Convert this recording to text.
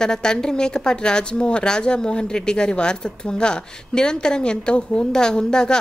తన తండ్రి మేకపాటి రాజామోహన్ రెడ్డి గారి వారసత్వంగా నిరంతరం ఎంతో హుందాగా.